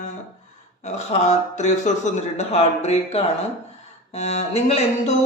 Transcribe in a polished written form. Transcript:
Three of swords വന്നിട്ടുണ്ട്. Heart ബ്രേക്കാണ്. നിങ്ങൾ എന്തോ